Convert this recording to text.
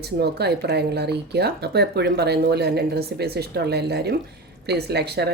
നോക്കുക, അഭിപ്രായങ്ങൾ അറിയിക്കുക. അപ്പോൾ എപ്പോഴും പറയുന്ന പോലെ തന്നെ എന്റെ റെസിപ്പീസ് ഇഷ്ടമുള്ള എല്ലാവരും please like, share.